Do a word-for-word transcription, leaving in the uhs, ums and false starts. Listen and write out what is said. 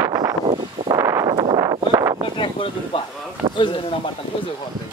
Track করে যদি পায় ওই যে নাম্বারটা ওই যে ঘর।